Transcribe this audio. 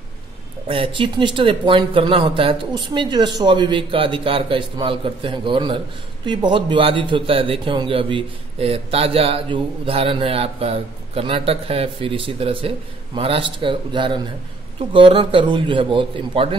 Chief minister appoint करना होता है तो उसमें जो है स्वविवेक का अधिकार का इस्तेमाल करते हैं गवर्नर, तो ये बहुत विवादित होता है। देखे होंगे अभी ताजा जो उदाहरण है आपका कर्नाटक है, फिर इसी तरह से महाराष्ट्र का उदाहरण है। तो गवर्नर का रूल जो है बहुत इंपॉर्टेंट।